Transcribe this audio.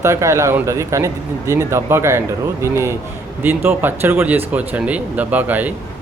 బత్తాకాయ లాగా ఉంటుంది, కానీ దీన్ని దబ్బాకాయ అంటారు. దీంతో పచ్చడి కూడా చేసుకోవచ్చండి దబ్బాకాయ.